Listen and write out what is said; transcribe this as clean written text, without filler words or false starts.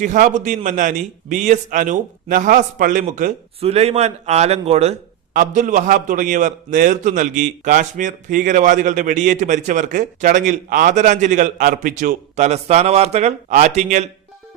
Shihabuddin Mannani, BS Anoop, Nahas Pallimukku, Sulaiman Alankode, Abdul Wahab തുടങ്ങിയവർ നേതൃത്വം നൽകി. കാശ്മീർ ഭീകരവാദികളുടെ വെടിയേറ്റ് മരിച്ചവർക്ക് ചടങ്ങിൽ ആദരാഞ്ജലികൾ അർപ്പിച്ചു. തലസ്ഥാന വാർത്തകൾ, ആറ്റിങ്ങൽ.